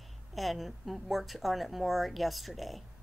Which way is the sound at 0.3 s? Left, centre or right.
Centre.